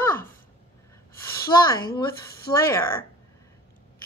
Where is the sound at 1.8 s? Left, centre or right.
Left.